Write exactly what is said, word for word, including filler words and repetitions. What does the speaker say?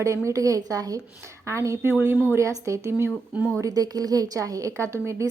मीठ घ्यायचं आहे आणि पिवळी मोहरी असते ती मोहरी देखील घ्यायची आहे. एका तुम्ही डिश.